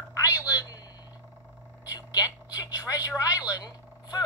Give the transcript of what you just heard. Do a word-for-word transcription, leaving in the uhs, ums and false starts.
Island. To get to Treasure Island,